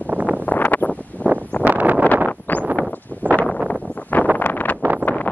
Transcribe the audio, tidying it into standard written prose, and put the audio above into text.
(no speech)